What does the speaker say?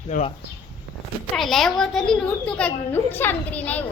દવા. કાંઈ લાવ્યો તો નહીં ને, ઉડતું કાંઈક નુકસાન કરીને આવ્યો.